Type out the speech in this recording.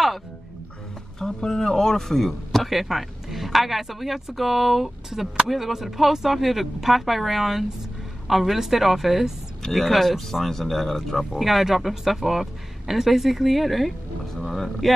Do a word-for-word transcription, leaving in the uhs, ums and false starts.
Off. I'm putting it in order for you. Okay, fine. All right, guys. So we have to go to the we have to go to the post office. We have to pass by Rayon's um, real estate office. because Yeah, I got some signs in there I gotta drop off. You gotta drop them stuff off, and it's basically it, right? That's about it. Yeah.